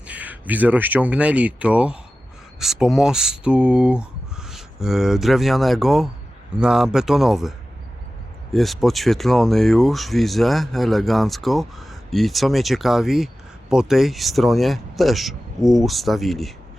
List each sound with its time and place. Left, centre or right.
0.1 s speech: centre
8.5 s speech: centre